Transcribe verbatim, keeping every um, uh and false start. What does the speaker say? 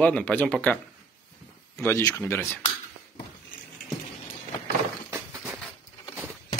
Ладно, пойдем пока водичку набирать.